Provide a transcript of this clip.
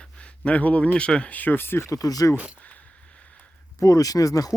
Найголовніше, що всі, хто тут жив, поруч не знаходяться.